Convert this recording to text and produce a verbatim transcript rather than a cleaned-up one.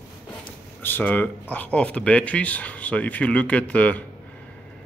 So of the batteries, so if you look at the